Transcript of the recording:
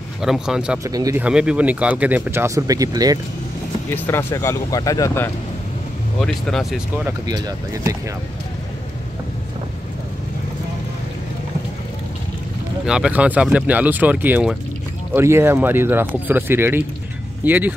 और हम खान साहब से कहेंगे जी हमें भी वो निकाल के दें 50 रुपये की प्लेट। इस तरह से आलू को काटा जाता है और इस तरह से इसको रख दिया जाता है। ये देखें आप, यहाँ पे खान साहब ने अपने आलू स्टोर किए हुए हैं। और ये है हमारी ज़रा खूबसूरत सी रेड़ी। ये जी।